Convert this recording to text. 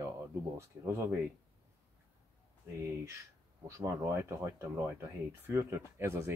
A Dubovszki Rozovej, és most van rajta, hagytam rajta 7 fürtöt, ez az.